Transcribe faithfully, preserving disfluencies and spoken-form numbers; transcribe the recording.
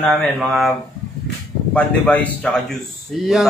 Namin, mga pad device tsaka juice. Iyan.